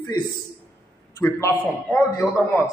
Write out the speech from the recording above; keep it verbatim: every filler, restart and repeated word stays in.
Face to a platform. All the other ones.